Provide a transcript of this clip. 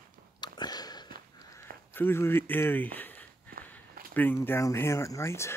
Feels really eerie being down here at night.